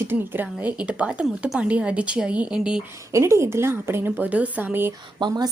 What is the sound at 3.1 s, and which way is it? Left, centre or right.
A woman's voice, right.